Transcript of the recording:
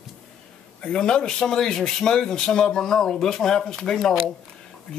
Now you'll notice some of these are smooth and some of them are knurled. This one happens to be knurled.